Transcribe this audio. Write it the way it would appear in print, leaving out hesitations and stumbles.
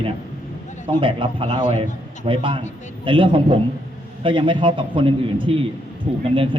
เนี่ย ต้องแบกรับภาระไว้บ้าง แต่เรื่องของผมก็ยังไม่เท่ากับคนอื่นๆ ที่ถูกดำเนินค